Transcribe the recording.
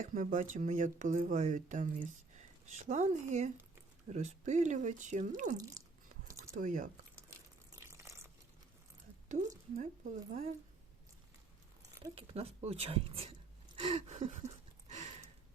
Ми бачимо, як поливають там із шланги, розпилювачем, ну, хто як. А тут ми поливаємо так, як у нас виходить.